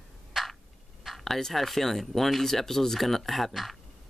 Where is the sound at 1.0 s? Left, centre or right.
Centre.